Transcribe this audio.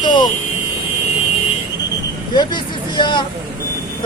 ಕೆಪಿಸಿಸಿಯ.